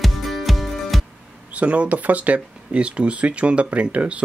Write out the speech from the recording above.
So now the first step is to switch on the printer. So